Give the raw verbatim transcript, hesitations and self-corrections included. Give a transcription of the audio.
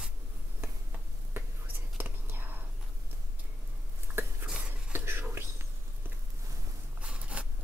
Que vous êtes mignonne. Que vous êtes jolie.